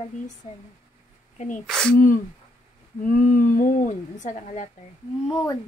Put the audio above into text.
Listen. Kani M. Moon. Unsa na nga letter? Moon.